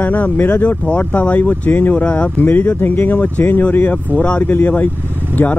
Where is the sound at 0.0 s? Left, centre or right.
Left.